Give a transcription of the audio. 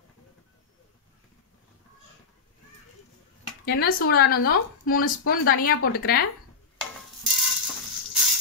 எண்ணெய் சூடானதும் 3 ஸ்பூன் தனியா போட்டுக்கிறேன்.